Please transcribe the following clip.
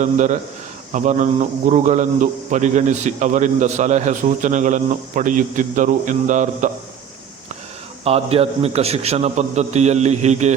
ಎಂದರೆ ಅವರನ್ನು ಗುರುಗಳೆಂದು ಪರಿಗಣಿಸಿ ಅವರಿಂದ ಸಲಹೆ ಸೂಚನೆಗಳನ್ನು ಪಡೆಯುತ್ತಿದ್ದರು ಎಂದರ್ಥ. ಆಧ್ಯಾತ್ಮಿಕ ಶಿಕ್ಷಣ ಪದ್ಧತಿಯಲ್ಲಿ ಹೀಗೆ.